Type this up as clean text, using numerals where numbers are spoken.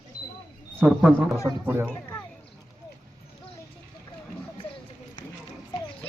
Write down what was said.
सरपंच पुढे यावं.